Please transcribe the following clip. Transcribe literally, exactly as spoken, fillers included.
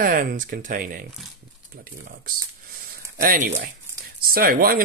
Containing. Bloody mugs. Anyway, so what I'm